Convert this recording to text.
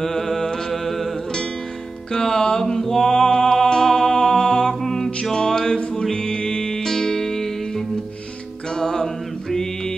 Come walk joyfully, come.